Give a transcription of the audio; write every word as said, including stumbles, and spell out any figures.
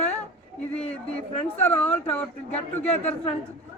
ఇది the friends are all our get together friends.